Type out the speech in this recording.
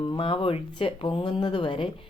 മാവൊഴിച്ച് പൊങ്ങുന്നത് വരെ.